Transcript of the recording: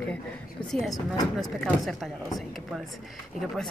Que, pues sí, eso, no es pecado ser talla 12 y que puedes.